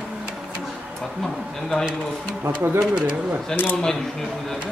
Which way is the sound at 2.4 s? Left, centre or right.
Right.